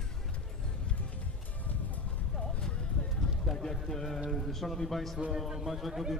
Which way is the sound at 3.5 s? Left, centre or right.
Centre.